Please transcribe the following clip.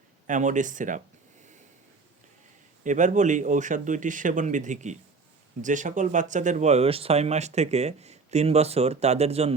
অ্যামোডিস syrup. এবার বলি ঔষধ দুইটির সেবনবিধি কী। যে সকল বাচ্চাদের বয়স 6 মাস থেকে 3 বছর তাদের জন্য।